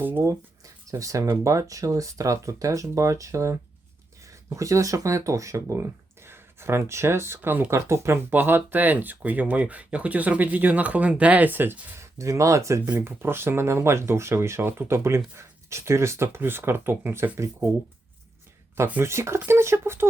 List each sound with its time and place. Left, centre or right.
0.2 s speech: right
7.7 s speech: right
8.3 s speech: right
12.1 s speech: right
19.0 s speech: right